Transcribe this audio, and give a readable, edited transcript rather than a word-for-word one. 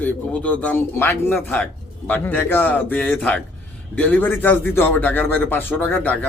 এই কবুতরের দাম মাগনা থাক বা টাকা দিয়ে থাক, ডেলিভারি চার্জ দিতে হবে ঢাকার বাইরে 500 টাকা, ঢাকা।